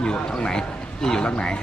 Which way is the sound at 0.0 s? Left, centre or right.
Left.